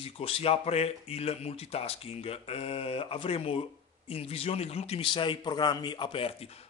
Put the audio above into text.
Si apre il multitasking, avremo in visione gli ultimi 6 programmi aperti.